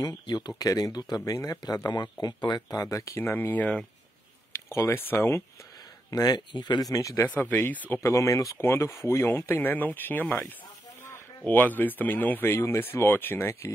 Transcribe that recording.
E eu tô querendo também, né, pra dar uma completada aqui na minha coleção, né? Infelizmente dessa vez, ou pelo menos quando eu fui ontem, né, não tinha mais. Ou às vezes também não veio nesse lote, né, que